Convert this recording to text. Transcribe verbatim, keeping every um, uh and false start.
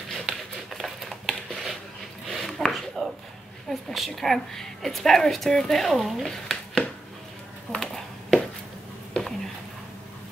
Mash it up as best you can. It's better if they're a bit old, but you know.